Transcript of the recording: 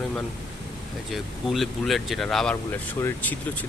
পরিমাণ যে বুলেট, যেটা রাবার বুলেট, শরীর ছিদ্র ছিদ্র।